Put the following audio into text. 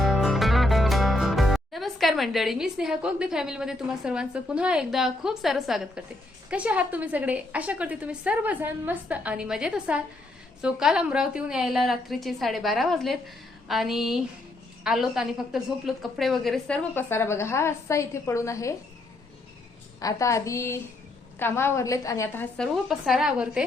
नमस्कार मंडळी, मी स्नेहा कोकदे फॅमिलीमध्ये तुम्हा सर्वांचं पुन्हा एकदा खूप सारं स्वागत करते. कसे आहात तुम्ही सगळे? आशा करते तुम्ही सर्वजण मस्त आणि मजेत असाल. सो काल अमरावतीहून यायला रात्रीचे 12:30 वाजलेत आणि आलोत आणि फक्त झोपलोत. कपडे वगैरे सर्व पसारा बघा हा असा इथे पडून आहे. आता आधी कामं आवरलेत आणि आता हा सर्व पसारा आवरते.